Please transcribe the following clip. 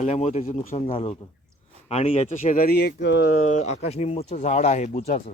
आल्यामुळे त्याचं नुकसान झालं होतं. आणि याच्या शेजारी एक आकाशनिंबूचं झाड आहे बुचाचं.